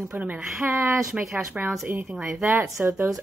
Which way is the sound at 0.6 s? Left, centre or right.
Right.